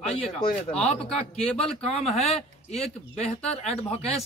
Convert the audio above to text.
आइएगा। आपका केवल काम है एक बेहतर एडवोकेसी।